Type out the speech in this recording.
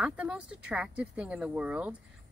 Not the most attractive thing in the world.